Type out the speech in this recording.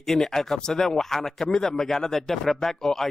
In ay qabsadeen, waxaana ka mid a magaalada Debre Berg oo ay.